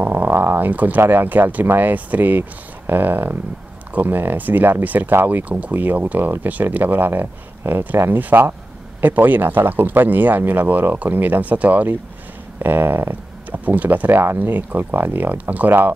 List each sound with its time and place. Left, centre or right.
0.0 s a sound: right
1.0 s speech: right
5.4 s speech: right
12.5 s speech: right
14.2 s speech: right
14.5 s speech: right